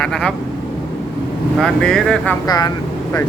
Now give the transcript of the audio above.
นะครับ ตอนนี้ได้ทำการใส่